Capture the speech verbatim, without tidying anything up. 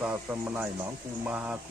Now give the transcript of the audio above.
Asram manai mang ku ma ha.